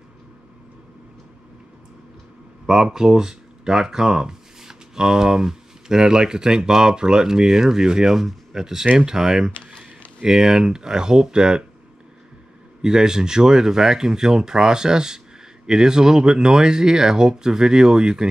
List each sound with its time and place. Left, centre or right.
2.6 s speech: centre
12.8 s speech: centre